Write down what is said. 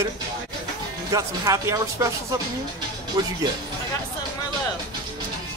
You got some happy hour specials up in here? What'd you get? I got some Merlot.